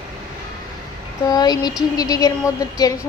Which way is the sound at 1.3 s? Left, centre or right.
Centre.